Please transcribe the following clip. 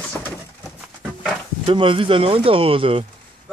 Guck mal, sieht seine Unterhose.